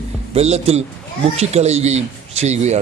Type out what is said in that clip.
വെള്ളത്തിൽ മുക്കിക്കളയുകയും ചെയ്യുകയാണ്.